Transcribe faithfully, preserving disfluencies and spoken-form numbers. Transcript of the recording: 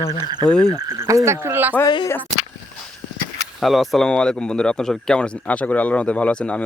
এই, এই, হ্যালো, আসসালামু আলাইকুম বন্ধুরা, আপনারা সবাই কেমন আছেন? আশা করি আল্লাহর রহমতে ভালো আছেন। আমি।